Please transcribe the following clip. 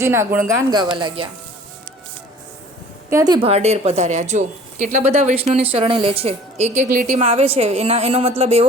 ગુણગાન ગાવા લાગ્યા. ત્યાંથી ભાડેર પધાર્યા. જો કેટલા બધા વૈષ્ણવને શરણે લે છે, એક એક લીટીમાં આવે છે. એનો મતલબ એવો.